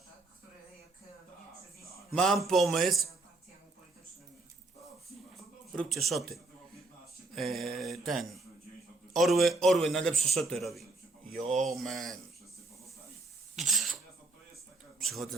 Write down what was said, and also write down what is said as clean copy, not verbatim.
Mam pomysł. Róbcie szoty. Ten. Orły najlepsze szoty robi. Yo man. Przychodzę.